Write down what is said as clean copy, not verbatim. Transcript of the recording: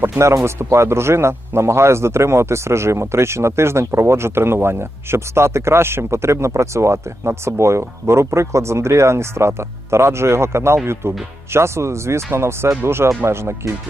Партнером виступає дружина, намагаюсь дотримуватись режиму. Тричі на тиждень проводжу тренування. Щоб стати кращим, потрібно працювати над собою. Беру приклад з Андрія Аністрата та раджу його канал в Ютубі. Часу, звісно, на все дуже обмежена кількість.